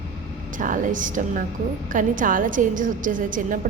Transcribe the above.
చాలా ఇష్టం నాకు. కానీ చాలా చేంజెస్ వచ్చేసాయి. చిన్నప్పుడు.